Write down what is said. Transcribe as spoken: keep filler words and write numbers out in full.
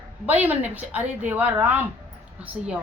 बाई म्हणण्यापेक्षा अरे देवा राम असं यावं.